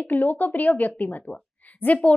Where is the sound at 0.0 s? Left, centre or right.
Left.